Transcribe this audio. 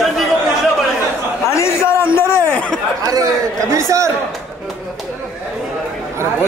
Anil sir अंदर है। अरे कबीर सर।